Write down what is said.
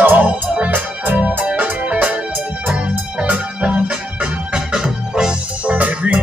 Every